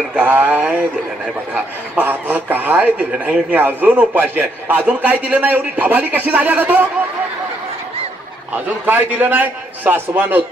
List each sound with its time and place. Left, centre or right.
0.1 s a man's voice: right
8.6 s a man's voice: right